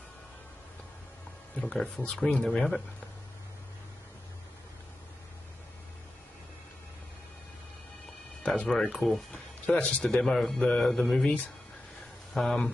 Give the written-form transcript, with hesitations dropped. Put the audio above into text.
It'll go full screen. There we have it. That's very cool. So that's just a demo of the movies.